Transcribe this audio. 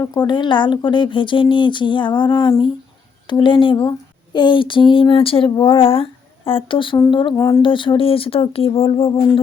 করে লাল করে ভেজে নিয়েছি, আবারও আমি তুলে নেব। এই চিংড়ি মাছের বড়া এত সুন্দর গন্ধ ছড়িয়েছে তো কি বলবো বন্ধু।